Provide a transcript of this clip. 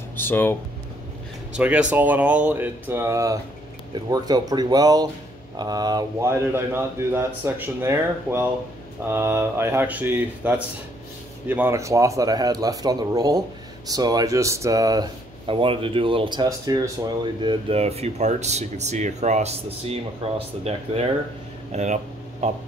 So I guess all in all, it worked out pretty well. Why did I not do that section there? Well, that's the amount of cloth that I had left on the roll. So I wanted to do a little test here, so I only did a few parts. You can see across the seam, across the deck there, and then up.